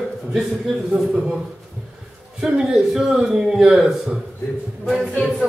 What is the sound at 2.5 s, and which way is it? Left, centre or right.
Speech, centre.